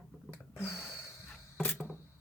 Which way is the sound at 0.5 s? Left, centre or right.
Left.